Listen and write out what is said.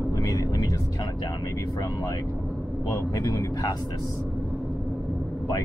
Let me just count it down. Maybe from like, well, maybe when we pass this bike.